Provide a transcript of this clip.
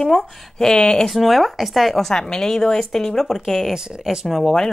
Es nueva, o sea, me he leído este libro porque es nuevo, ¿vale?